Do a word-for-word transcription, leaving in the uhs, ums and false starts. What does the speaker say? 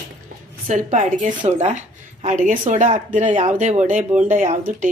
ಸ್ವಲ್ಪ ಅಡುಗೆ ಸೋಡಾ. ಅಡುಗೆ ಸೋಡಾ ಹಾಕ್ದಿರ ಯಾವುದೇ ವಡೆ, ಬೋಂಡ ಯಾವುದು.